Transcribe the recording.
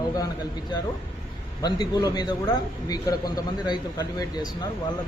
అవగాహన కల్పించారు. బంతి పూల మీద కూడా ఇక్కడ కొంతమంది రైతులు కల్టివేట్ చేస్తున్నారు. వాళ్ళకు.